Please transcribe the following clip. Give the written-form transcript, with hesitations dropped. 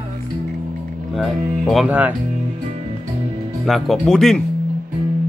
Đấy, quả bom thứ hai là của Putin.